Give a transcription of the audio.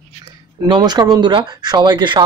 নমস্কার বন্ধুরা, সবাইকে।